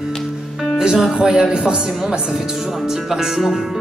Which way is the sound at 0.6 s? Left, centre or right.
Centre.